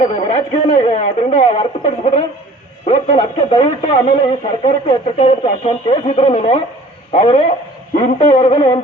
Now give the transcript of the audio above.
ರಾಜಕೀಯನ ಅದರಿಂದ ಹೊರತುಪಡಿಸ್ಬಿಟ್ರೆ ಹೋಗ್ತಾನೆ. ಅದಕ್ಕೆ ದಯವಿಟ್ಟು ಆಮೇಲೆ ಈ ಸರ್ಕಾರಕ್ಕೆ ಎಚ್ಚರಿಕೆ ಆಗುತ್ತೆ. ಅಷ್ಟೊಂದು ಕೇಸ್ ಇದ್ರು ಅವರು ಇಂಥವರೆಗೂ ಒಂದು.